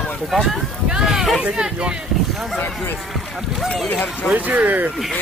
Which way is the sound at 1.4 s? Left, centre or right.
Centre.